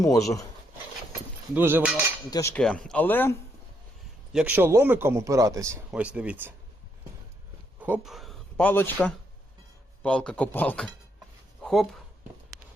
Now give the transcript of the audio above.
Можу. Дуже воно тяжке. Але якщо ломиком упиратись, ось дивіться. Хоп, палочка, палка-копалка. Хоп.